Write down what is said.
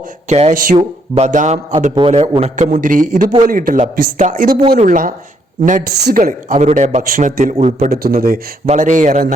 Cashew, ബദാം, അതുപോലെ ഉണക്കമുന്തിരി, ഇതുപോലെയിട്ടുള്ള പിസ്ത, ഇതുപോലുള്ള നട്ട്സുകൾ അവരുടെ ഭക്ഷണത്തിൽ ഉൾപ്പെടുത്തുന്നത് വളരെയേറെ.